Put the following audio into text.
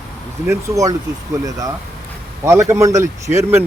Vigilance వాళ్ళు చూసుకోలేదా? పాలక మండలి చైర్మన్